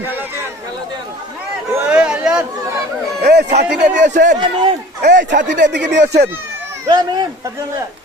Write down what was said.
এই ছাতিটা নিয়ে আসেন, এই ছাতিটা এদিকে নিয়ে আসেন।